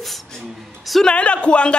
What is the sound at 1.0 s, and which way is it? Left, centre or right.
Speech, left.